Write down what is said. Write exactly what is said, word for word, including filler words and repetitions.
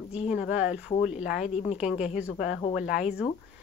دي هنا بقى الفول العادي، ابني كان جاهزة بقى هو اللي عايزه.